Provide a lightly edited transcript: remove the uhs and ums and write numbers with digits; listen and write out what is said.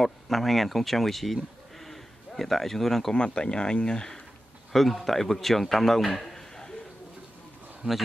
Năm 2019. Hiện tại chúng tôi đang có mặt tại nhà anh Hưng tại vực trường Tam Nông. Hôm nay chúng